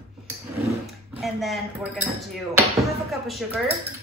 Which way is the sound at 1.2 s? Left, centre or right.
Centre.